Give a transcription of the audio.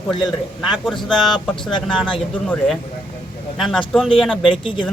ಕೊಡಲಿಲ್ಲ ರೀ. 4 ವರ್ಷದ ಪಕ್ಷದಾಗ ನಾನು ಇದ್ರು ರೀ, ನಾನು ಅಷ್ಟೊಂದು ಏನು ಬೆಳಕಿಗೆ ಇದನ್ನ.